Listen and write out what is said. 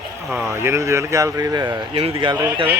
8,000 గ్యాలరీలు, 8 గ్యాలరీలు కదా.